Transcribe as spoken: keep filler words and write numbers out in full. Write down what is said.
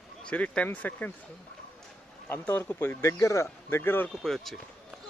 సరే, ten seconds అంతవరకు పోయి దగ్గర దగ్గర వరకు పోయి వచ్చి.